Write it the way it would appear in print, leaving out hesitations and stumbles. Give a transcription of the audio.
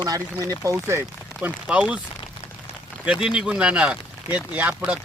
2-2.5 महिने पाऊस आहे, पण पाऊस कधी निघून जाणार हे यापुढं.